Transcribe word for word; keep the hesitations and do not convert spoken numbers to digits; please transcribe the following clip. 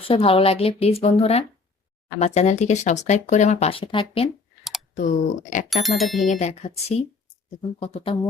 অবশ্যই ভালো লাগলে প্লিজ বন্ধুরা আমার চ্যানেলটিকে সাবস্ক্রাইব করে আমার পাশে থাকবেন। তো একটা আপনাদের ভেঙে দেখাচ্ছি, দেখুন কতটা।